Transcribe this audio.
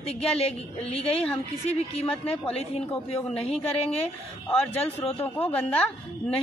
प्रतिज्ञा ली गई, हम किसी भी कीमत में पॉलीथीन का उपयोग नहीं करेंगे और जल स्रोतों को गंदा नहीं।